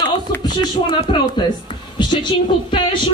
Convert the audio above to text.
Osób przyszło na protest. W Szczecinku też.